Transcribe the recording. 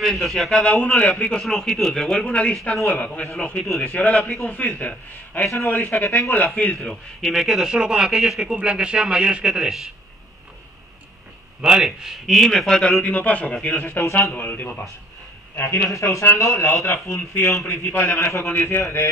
Elementos y a cada uno le aplico su longitud, devuelvo una lista nueva con esas longitudes y ahora le aplico un filter. A esa nueva lista que tengo la filtro y me quedo solo con aquellos que cumplan que sean mayores que 3. Vale, y me falta el último paso que aquí no se está usando, el último paso. Aquí no se está usando la otra función principal de manejo de condiciones.